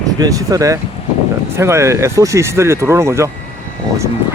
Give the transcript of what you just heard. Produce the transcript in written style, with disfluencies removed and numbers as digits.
주변 시설에 생활 SOC 시설이 들어오는 거죠. 지금.